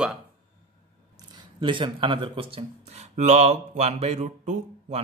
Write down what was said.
Listen, another question. Log 1 by root 2, 1.